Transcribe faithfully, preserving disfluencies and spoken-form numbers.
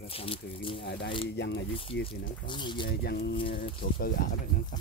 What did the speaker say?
Xong thì ở đây dân ở dưới kia thì nó có dân thổ cư ở rồi nó.